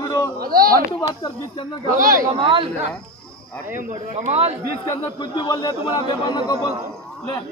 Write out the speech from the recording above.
फालतू बात कर, 20 के अंदर कमाल कमाल, 20 के अंदर कुछ भी बोल दे तुम्हारा व्यापार ना को बोल ले।